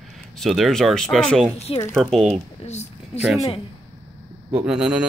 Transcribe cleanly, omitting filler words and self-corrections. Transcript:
So there's our special Here. Purple Zoom in. Well, no.